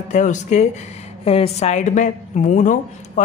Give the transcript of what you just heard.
है उसके साइड में मून हो। और।